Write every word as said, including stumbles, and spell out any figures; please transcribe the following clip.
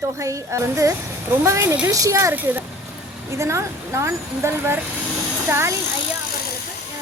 தொகை வந்து ரொம்பவே நெகிழ்ச்சியாக இருக்குது. இதனால் நான் முதல்வர் ஸ்டாலின் ஐயா அவர்களுக்கு.